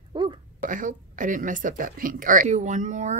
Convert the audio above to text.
Ooh, I hope I didn't mess up that pink. All right, do one more.